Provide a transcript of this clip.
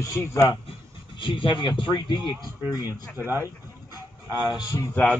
She's having a 3D experience today. She's